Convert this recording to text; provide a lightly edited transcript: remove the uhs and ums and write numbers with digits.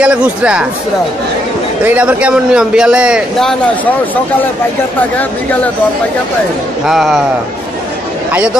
বিকালে খুচরা। তো এটা আবার কেমন নিয়ম বিকালে? না না, সকালে পাইকার থাকে, বিকালে দর পাইকার থাকে। হ্যাঁ, আচ্ছা। তো।